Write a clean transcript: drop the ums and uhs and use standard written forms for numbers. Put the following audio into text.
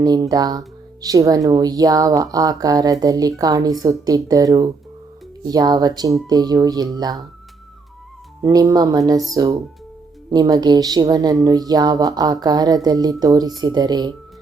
ನಿಂದ ಶಿವನು ಯಾವ ಆಕಾರದಲ್ಲಿ ಕಾಣಿಸುತ್ತಿದ್ದರೂ ಯಾವ ಚಿಂತೆಯೂ ಇಲ್ಲ. ನಿಮ್ಮ ಮನಸ್ಸು ನಿಮಗೆ ಶಿವನನ್ನು ಯಾವ ಆಕಾರದಲ್ಲಿ ತೋರಿಸಿದರೆ.